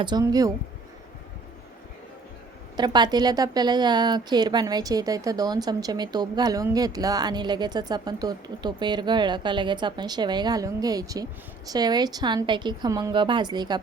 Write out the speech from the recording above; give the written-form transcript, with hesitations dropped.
भाजून घेऊ. तर पातेल्यात आपल्याला खीर बनवायची, तर इथं 2 चमचे मी तूप घालून घेतलं आणि लगेचच आपण तूप विरघळलं का लगेच आपण शेवई घालून घ्यायची. शेवई छानपैकी खमंग भाजली का.